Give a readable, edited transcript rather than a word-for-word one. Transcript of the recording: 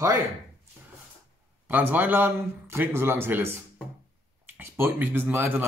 Hi! Brandts Weinladen, trinken, solange es hell ist. Ich beug mich ein bisschen weiter nach.